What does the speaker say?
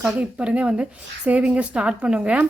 இப்போ இருந்தே வந்து சேவிங்கை ஸ்டார்ட் பண்ணுங்க.